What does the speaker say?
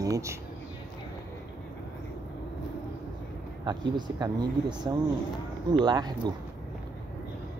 Aqui você caminha em direção a um largo.